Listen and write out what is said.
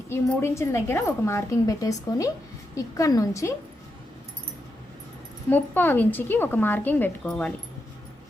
ఈ 3 ఇంచుల దగ్గర ఒక మార్కింగ్ పెట్టేసుకొని ఇక్కడ నుంచి 3/4 ఇంచుకి ఒక మార్కింగ్ పెట్టుకోవాలి.